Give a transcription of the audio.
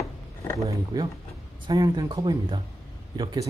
모양이고요. 상향등 커버입니다. 이렇게.